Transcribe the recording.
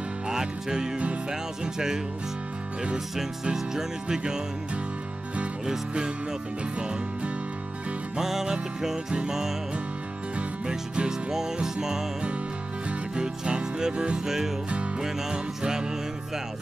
I could tell you a thousand tales ever since this journey's begun. Well, it's been nothing but fun. Mile after country mile makes you just want to smile. The good times never fail when I'm traveling 1,000.